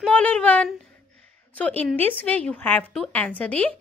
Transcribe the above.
Smaller one. So in this way you have to answer the